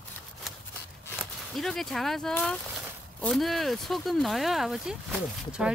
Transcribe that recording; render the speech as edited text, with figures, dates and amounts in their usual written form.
이렇게 자라서 오늘 소금 넣어요, 아버지? 그럼.